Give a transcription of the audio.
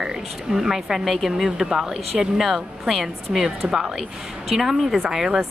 My friend Megan moved to Bali. She had no plans to move to Bali. Do you know how many desire lists